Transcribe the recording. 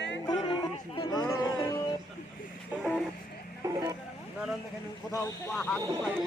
নারায়ণ দেখেন কোথাও পা হাত।